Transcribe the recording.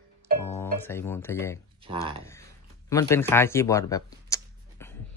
อ๋อ ใส่มุมทะแยง ใช่ มันเป็นขาคีย์บอร์ดแบบ